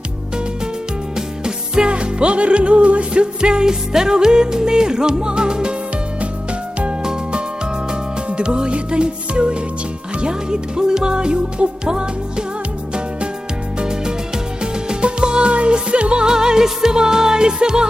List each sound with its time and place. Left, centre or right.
1.1 s music: right
8.3 s music: right
14.6 s music: right
16.2 s music: right